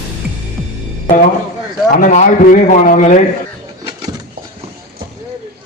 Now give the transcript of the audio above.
அண்ணன் ஆர் விவேகமான் அவர்களை.